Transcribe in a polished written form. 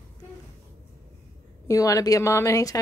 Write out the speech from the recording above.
You want to be a mom anytime?